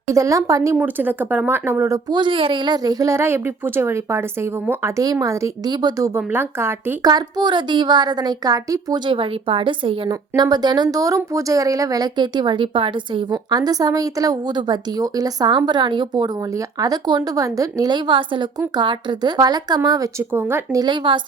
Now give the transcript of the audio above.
இதெல்லாம் பண்ணி முடிச்சதுக்கு அப்புறமா நம்மளோட பூஜை அறையில ரெகுலரா எப்படி பூஜை வழிபாடு செய்வோமோ அதே மாதிரி தீப தூபம்லாம் காட்டி கற்பூர தீபாராதனை காட்டி பூஜை வழிபாடு செய்யணும். நம்ம தினந்தோறும் பூஜை அறையில விளக்கேத்தி வழிபாடு செய்வோம். அந்த சமயத்துல ஊதுபத்தியோ இல்ல சாம்பிராணியோ போடுவோம் இல்லையா, அதை கொண்டு வந்து நிலைவாசலுக்கும் காட்டுறது வழக்கமா வச்சுக்கோங்க. நிலைவாசல்.